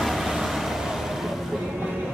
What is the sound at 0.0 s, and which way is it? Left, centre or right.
Vehicle, centre.